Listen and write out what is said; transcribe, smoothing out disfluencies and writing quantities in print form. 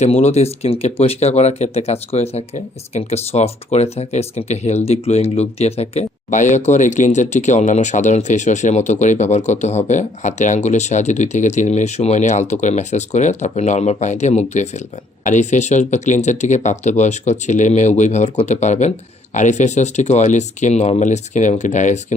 মূলত স্কিনকে পরিষ্কার করার ক্ষেত্রে কাজ করে থাকে, স্কিনকে সফট করে থাকে, স্কিনকে healthy glowing look দিয়ে থাকে। বায়োঅ্যাকোয়ার এই ক্লিনজারটিকে অন্যান্য সাধারণ ফেস ওয়াশের মতো করেই ব্যবহার করতে হবে। হাতের আঙ্গুলের সাহায্যে 2 থেকে 3 মিনিট সময় নিয়ে আলতো করে ম্যাসাজ করে তারপর নর্মাল পানি দিয়ে মুখ ধুয়ে ফেলবেন। আর এই ফেস ওয়াশ বা ক্লিনজারটিকে প্রাপ্তবয়স্ক ছেলে মেয়ে উভয় ব্যবহার করতে পারবেন। আর এই face ওয়াশটিকে oily skin, normal skin এবং ড্রাই স্কিন।